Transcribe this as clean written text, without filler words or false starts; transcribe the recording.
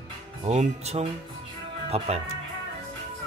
엄청 바빠요.